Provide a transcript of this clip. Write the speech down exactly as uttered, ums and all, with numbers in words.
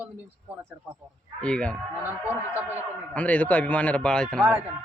ಒಂದು ನಿಮಿಷ ಫೋನ್ ಹಚ್ಚಾರ ಪಾಪ ಅವ್ರು. ಈಗ ನನ್ನ phone switch off ಆಗೈತೆ ಈಗ. ಅಂದ್ರೆ ಇದಕ್ಕೂ ಅಭಿಮಾನಿಯರು ಭಾಳ ಐತೆ. ಭಾಳ ಐತೆ.